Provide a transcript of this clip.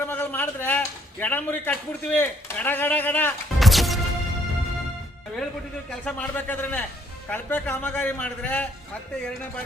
ಮಗಳು ಮಾಡಿದ್ರೆ ಎಡಮುರಿ ಕಟ್ಬಿಡ್ತೀವಿ, ಗಡ ಗಡ ಗಡ. ನಾವ್ ಹೇಳ್ಬಿಟ್ಟಿದ್ವಿ ಕೆಲಸ ಮಾಡ್ಬೇಕಾದ್ರೇನೆ, ಕಳಪೆ ಕಾಮಗಾರಿ ಮಾಡಿದ್ರೆ ಮತ್ತೆ ಎರಡನೇ ಬಾರಿ.